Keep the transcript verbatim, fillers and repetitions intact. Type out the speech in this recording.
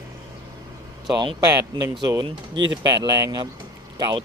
สองแปดหนึ่งศูนย์ ยี่สิบแปด แรงครับ เก่า